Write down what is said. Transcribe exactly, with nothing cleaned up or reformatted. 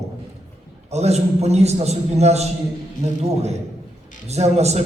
Але ж Він поніс на собі наші недуги, взяв на себе.